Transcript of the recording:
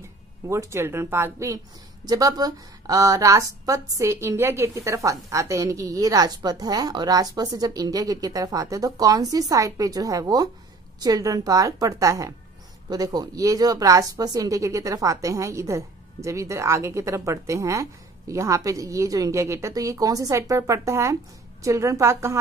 Would children park be? जब आप राजपथ से इंडिया गेट की तरफ आते हैं, यानी कि ये राजपथ है और राजपथ से जब इंडिया गेट की तरफ आते हैं तो कौन सी साइड पे जो है वो चिल्ड्रन पार्क पड़ता है? तो देखो ये जो आप राजपथ से इंडिया गेट की तरफ आते हैं, इधर जब इधर आगे की तरफ बढ़ते हैं, यहाँ पे ये जो इंडिया गेट है तो ये कौन सी साइड पर पड़ता है? चिल्ड्रन पार्क कहाँ?